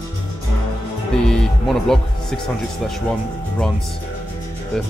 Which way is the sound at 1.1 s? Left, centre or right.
Centre.